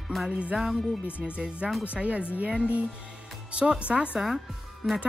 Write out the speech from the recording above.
Mali zangu, businesses zangu sahii haziendi. So sasa nataka.